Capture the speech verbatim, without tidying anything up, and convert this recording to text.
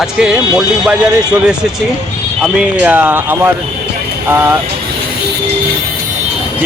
আজকে মল্লিক বাজারে চলে এসেছি আমি। আহ, আমার আহ,